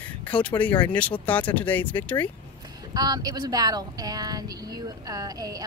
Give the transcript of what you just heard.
Coach, what are your initial thoughts of today's victory? It was a battle, and UAL.